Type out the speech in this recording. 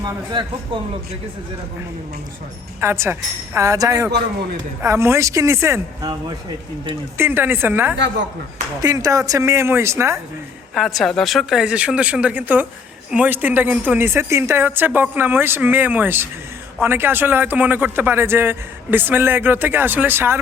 মানুষ হয়, খুব কম লোক দেখেছে যেরকম মনের মানুষ হয়। আচ্ছা, যাই হোক, বড় মনে দেয়। মহিষ কি নিছেন? হ্যাঁ, মহিষ এই তিনটে নিচ্ছি। তিনটা নিছেন না? এটা বকনা। তিনটা হচ্ছে মেয়ে মহিষ না? আচ্ছা দর্শক, এই যে সুন্দর সুন্দর কিন্তু মহিষ তিনটা কিন্তু নিছে। তিনটাই হচ্ছে বকনা মহিষ, মেয়ে মহিষ। অনেকে আসলে হয়তো মনে করতে পারে যে বিসমিল্লাহ এগ্রো থেকে আসলে সার।